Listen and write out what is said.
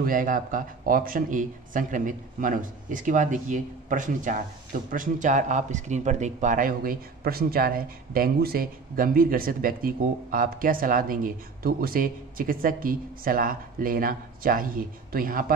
हो जाएगा आपका ऑप्शन ए संक्रमित मनुष्य। इसके बाद देखिए प्रश्न 4। तो प्रश्न 4 आप स्क्रीन पर देख पा रहे होंगे। प्रश्न 4 है, डेंगू से गंभीर ग्रसित व्यक्ति को आप क्या सलाह देंगे? तो उसे चिकित्सक की सलाह लेना चाहिए। तो यहाँ पर।